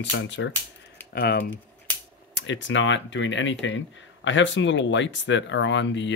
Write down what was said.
Sensor. It's not doing anything. I have some little lights that are on the